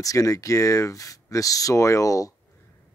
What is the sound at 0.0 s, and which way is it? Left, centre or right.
Speech, left.